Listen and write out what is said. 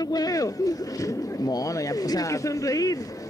Huevo. Mono, ya, o sea, Tienes que sonreír.